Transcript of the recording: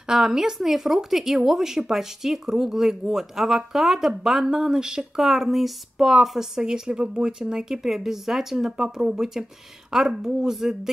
Местные фрукты и овощи почти круглый год. Авокадо, бананы шикарные с Пафоса. Если вы будете на Кипре, обязательно попробуйте. Арбузы,